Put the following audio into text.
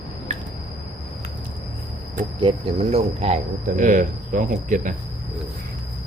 67เนี่ยมันลงท้ายของตัวนี้ เออ267นะ เออ